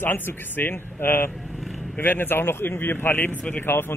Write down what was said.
Anzusehen. Wir werden jetzt auch noch irgendwie ein paar Lebensmittel kaufen.